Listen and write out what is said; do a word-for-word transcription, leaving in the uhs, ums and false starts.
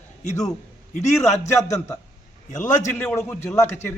ಇದು ಇಡೀ ರಾಜ್ಯಾದ್ಯಂತ ಎಲ್ಲ ಜಿಲ್ಲೆ ಒಳಗೂ ಜಿಲ್ಲಾ ಕಚೇರಿ.